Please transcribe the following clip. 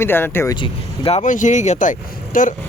ध्यानात ठेवायची. गाभण शेळी घेताय तर.